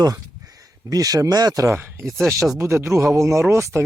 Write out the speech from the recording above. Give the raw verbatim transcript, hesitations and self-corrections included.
Більше метра, і це зараз буде друга волна росту.